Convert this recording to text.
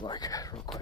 Like, real quick.